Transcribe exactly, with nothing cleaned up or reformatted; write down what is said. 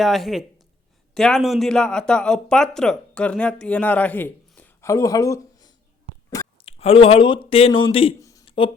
आहेत, त्या नोंदीला आता अपात्र करण्यात येणार आहे. हळूहळू हळूहळू ते नोंदी.